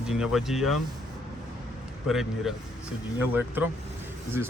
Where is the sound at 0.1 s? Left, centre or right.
Centre.